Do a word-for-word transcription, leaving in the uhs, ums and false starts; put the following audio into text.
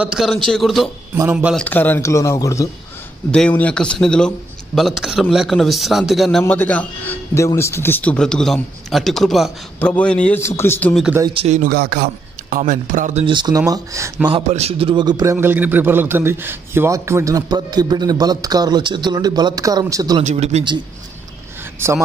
బలాత్కారం చేయకూడదు, మనం బలాత్కారానికి లోనవ్వకూడదు. దేవుని యొక్క సన్నిధిలో బలాత్కారం లేకుండా విశ్రాంతిగా నెమ్మదిగా దేవుని స్తుతిస్తూ బ్రతుకుదాం. అట్టి కృప ప్రభు అయిన యేసుక్రీస్తు మీకు దయచేయునుగాక. ఆమేన్. ప్రార్థన చేసుకుందామా? మహాపరిశుద్ధుడు వగు ప్రేమ కలిగిన ప్రియపరలోక తండ్రి, ఈ వాక్యం వింటున్న ప్రతి బిడ్డని బలాత్కారుల చేతుల నుండి, బలాత్కారం చేతుల నుంచి విడిపించి సమా.